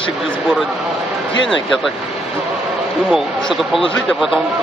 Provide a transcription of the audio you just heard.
Для сбора денег, я так думал что-то положить, а потом.